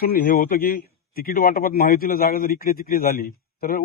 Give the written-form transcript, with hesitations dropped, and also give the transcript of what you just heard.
हे होतं की तिकीट वाटपात महायुतीला जागा जर इकडे तिकडे झाली तर.